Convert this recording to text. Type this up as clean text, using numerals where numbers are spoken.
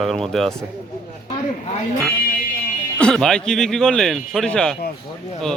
টাকার মধ্যে আছে। ভাই কি বিক্রি করলেন? সরিষা? ও।